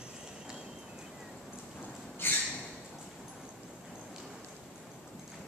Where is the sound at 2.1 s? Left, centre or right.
Left.